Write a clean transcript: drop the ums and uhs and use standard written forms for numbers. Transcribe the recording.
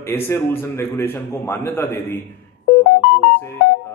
ऐसे rules and regulation को मान्यता दे दी तो उसे।